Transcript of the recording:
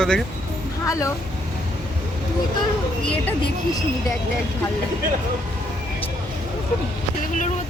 দেখে। ভালো। তুই তো ইয়েটা দেখিস নি, দেখ দেখ, ভালো লাগে। ছেলেগুলোর।